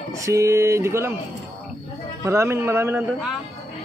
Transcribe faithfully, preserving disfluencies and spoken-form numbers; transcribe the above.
Si, di ko alam. Marami, marami nandun. Ah.